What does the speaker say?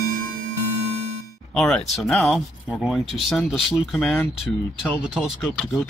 Alright, so now we're going to send the slew command to tell the telescope to go